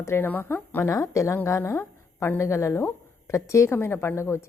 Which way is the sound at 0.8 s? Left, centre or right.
Left.